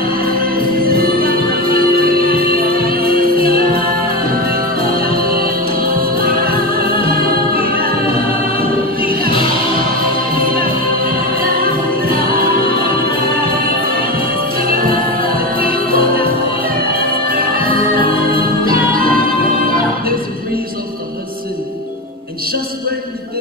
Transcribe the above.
There's a breeze off the Hudson, and just when you think.